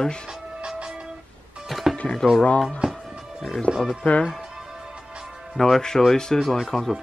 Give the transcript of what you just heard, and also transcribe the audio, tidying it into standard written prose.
Can't go wrong. Here's the other pair. No extra laces, only comes with